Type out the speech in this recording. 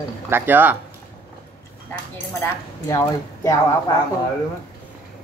Đặt chưa? Đặt gì mà đặt? Rồi, chào ông ba mời luôn á.